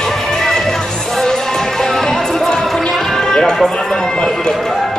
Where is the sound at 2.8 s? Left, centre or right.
Centre.